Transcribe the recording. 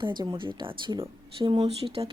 যে মসজিদটা ছিল সেই মসজিদটাকে।